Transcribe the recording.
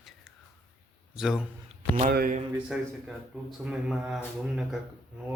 જો મારો એમ વિચાર છે કે આ ટૂંક સમયમાં આ રૂમને કાંઈક નવો.